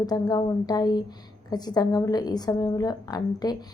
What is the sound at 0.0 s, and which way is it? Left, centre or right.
A woman's voice, centre.